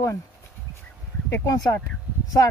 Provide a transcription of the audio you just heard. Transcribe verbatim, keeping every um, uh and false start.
एकोणसाठ साठ.